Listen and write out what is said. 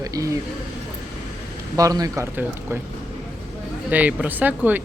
І барною картою такою. Де і просеко,